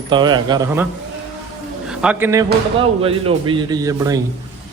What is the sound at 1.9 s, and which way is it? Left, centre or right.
A man's voice, centre.